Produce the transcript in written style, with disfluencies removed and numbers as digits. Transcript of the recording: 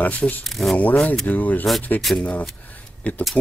Glasses. Now what I do is I take and get the